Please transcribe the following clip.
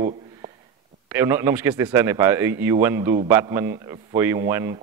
Eu não me esqueço desse ano, epá, e o ano do Batman foi um ano.